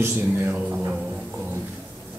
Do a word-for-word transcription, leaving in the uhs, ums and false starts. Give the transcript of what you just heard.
Mišljenje ovo oko.